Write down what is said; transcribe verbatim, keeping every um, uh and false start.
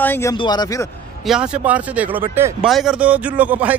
आएंगे हम दोबारा फिर। यहाँ से बाहर से देख लो बेटे, बाय कर दो जुल्लो को, बाय।